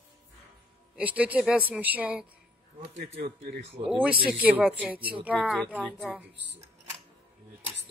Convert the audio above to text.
И что тебя смущает? Вот эти вот переходы. Усики вот эти, да, вот эти да. И все. Эти.